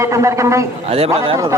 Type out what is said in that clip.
జరిగింది. అదే బ్రదర్.